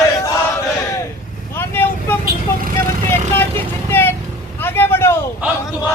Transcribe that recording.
माननीय उप मुख्यमंत्री एकनाथ जी शिंदे, आगे बढ़ो.